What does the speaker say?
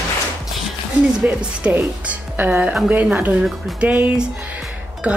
It's a bit of a state. I'm getting that done in a couple of days. God,